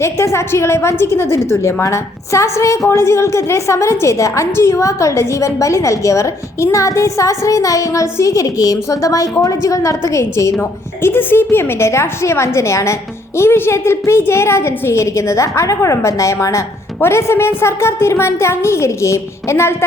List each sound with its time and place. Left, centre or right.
0.0 s a woman's voice: left
10.6 s a woman's voice: left